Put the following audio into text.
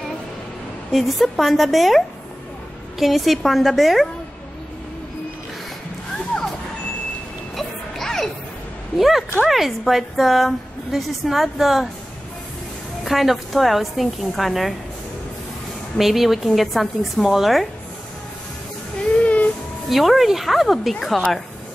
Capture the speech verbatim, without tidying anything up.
Is this a panda bear? Can you say panda bear? Oh, it's good. Yeah, cars, but uh, this is not the kind of toy I was thinking, Connor. Maybe we can get something smaller. Mm. You already have a big car.